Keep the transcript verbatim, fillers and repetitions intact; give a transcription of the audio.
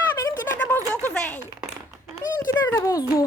Benimkileri de bozuyor Kuzey. Benimkileri de bozdu.